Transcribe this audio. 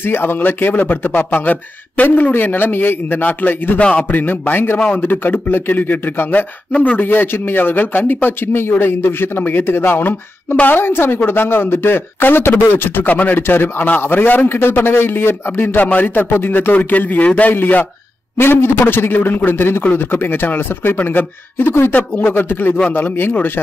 அவங்கள கேவலப்படுத்த பார்ப்பாங்க. பெண்களுடைய நிலைமையே இந்த நாட்டுல இதுதான் அப்படின்னு பயங்கரமா வந்துட்டு கடுப்புல கேள்வி கேட்டிருக்காங்க நம்மளுடைய சின்மயி அவர்கள். கண்டிப்பா சின்மயியோட இந்த விஷயத்தை நம்ம ஏத்துக்கதான் ஆகணும். நம்ம அரவிந்த் சாமி கூட தாங்க வந்துட்டு கள்ள தொடர்பு வச்சுட்டு இருக்காம நடிச்சாரு, ஆனா அவரை யாரும் கிண்டல் பண்ணவே இல்லையே அப்படின்ற மாதிரி தற்போது இந்த இடத்துல ஒரு கேள்வி எழுதா இல்லையா? மேலும் இது போன்ற செய்திகளை உடனுக்குடன் தெரிந்து கொள்வதற்கு எங்க சேனலை சப்ஸ்கிரைப் பண்ணுங்க. இது குறித்த உங்க கருத்துக்கள் எதுவாக இருந்தாலும் எங்களோட